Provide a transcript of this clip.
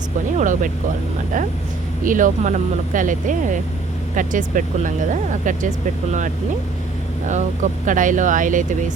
వేసుకొని ఉడకబెట్టుకోవాలన్నమాట. ఈలోపు మనం మునక్కాయలు అయితే కట్ చేసి పెట్టుకున్నాం కదా, ఆ కట్ చేసి పెట్టుకున్న వాటిని ఒక కడాయిలో ఆయిల్ అయితే వేసి.